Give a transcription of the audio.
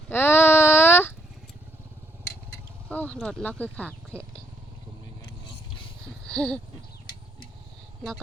เออ โอ้ รถเลาคือคักแท้ คนมีเงินเนาะ เลาก็